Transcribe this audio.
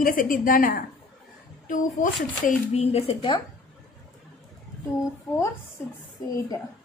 Set இதுதானே? 2 4 6 8 பிங்கிற set 2 4 6 8.